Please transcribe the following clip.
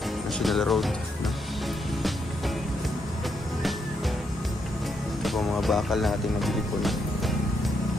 National Road, no? Ito po mga bakal na ating nabili po, no?